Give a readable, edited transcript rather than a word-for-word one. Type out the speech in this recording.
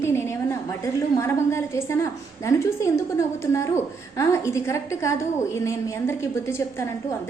నేనేమన్నా మర్డర్లు మానభంగాలు చేశానా? నన్ను చూసి ఎందుకు నవ్వుతున్నారు? ఇది కరెక్ట్ కాదు, నేను మీ అందరికీ బుద్ధి చెప్తానంటూ.